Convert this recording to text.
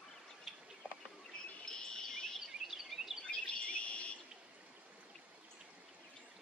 (no speech)